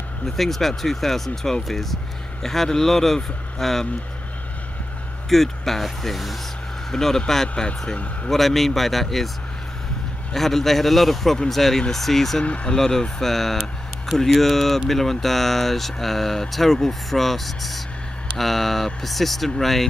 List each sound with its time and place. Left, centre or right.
0.4 s speech: centre
5.3 s a man's voice: centre; by 8.3 s left
8.3 s speech: centre
10.3 s speech: centre
12.4 s a man's voice: left
12.7 s speech: centre